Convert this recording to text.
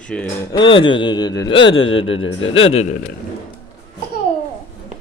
Aduh.